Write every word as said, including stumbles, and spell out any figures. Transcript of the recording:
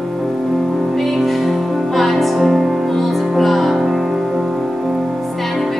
Big white balls of flour standing.